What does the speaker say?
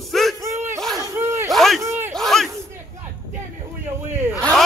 6, 8, 8. God damn it, who you with?